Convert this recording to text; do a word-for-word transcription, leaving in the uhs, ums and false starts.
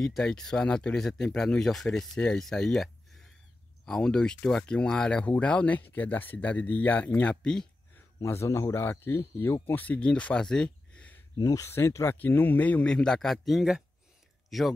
Aí que só a natureza tem para nos oferecer, é isso aí, é. Aonde eu estou aqui, uma área rural, né? Que é da cidade de Inhapi, uma zona rural aqui. E eu conseguindo fazer no centro aqui, no meio mesmo da caatinga, jogar.